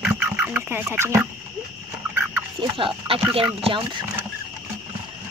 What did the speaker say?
I'm just kind of touching him. See if I can get him to jump.